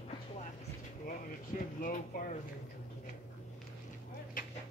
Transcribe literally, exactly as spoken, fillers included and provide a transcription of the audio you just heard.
Blast. Well, and it said low fire danger today.